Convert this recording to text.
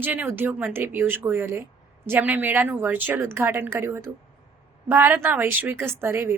અને ઉદ્યોગ મંત્રી પિયુષ ગોયલે, જેમણે મેળાનું વર્ચ્યુઅલ ઉદ્ઘાટન કર્યું હતું. ભારતના વૈશ્વિક સ્તરે.